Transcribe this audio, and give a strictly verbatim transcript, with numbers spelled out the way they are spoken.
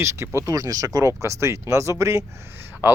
Трішки потужніша коробка стоїть на зубрі.